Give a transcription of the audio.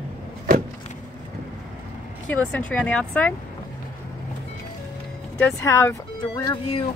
Keyless entry on the outside. It does have the rear view